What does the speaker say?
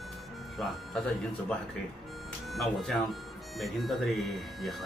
是吧？在这已经直播还可以。那我这样每天在这里也。